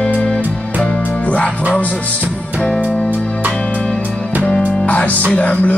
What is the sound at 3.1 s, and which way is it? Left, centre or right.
Music, left.